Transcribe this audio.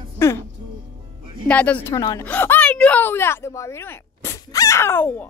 That doesn't turn on. I know that! Then why are you doing it? Ow!